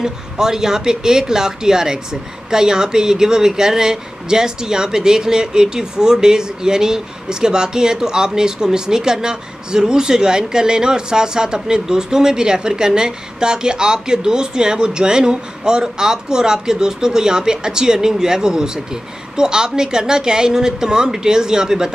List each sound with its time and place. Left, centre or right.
0.0 s speech: centre